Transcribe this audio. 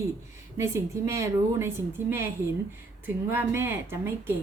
ในสิ่งที่แม่รู้ในสิ่งที่แม่เห็น ถึงว่าแม่จะไม่เก่ง